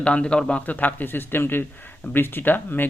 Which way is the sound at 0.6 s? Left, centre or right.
Left.